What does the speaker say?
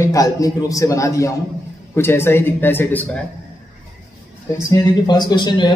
काल्पनिक रूप से बना दिया हूँ, कुछ ऐसा ही दिखता है सेट स्क्वायर। तो इसमें देखिए फर्स्ट क्वेश्चन जो है।